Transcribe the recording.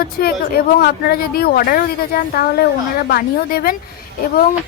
হচ্ছে। এবং আপনারা যদি অর্ডারও দিতে চান তাহলে ওনারা বানিয়েও দেবেন এবং।